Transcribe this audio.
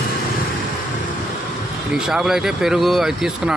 ఈ షాపులో అయితే పెరుగు అవి తీసుకున్నాను.